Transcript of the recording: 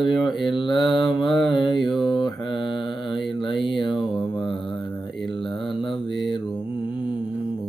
إلا ما يوحى إلي وما أنا إلا نذير.